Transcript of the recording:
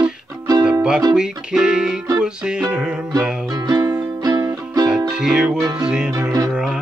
The buckwheat cake was in her mouth, a tear was in her eye.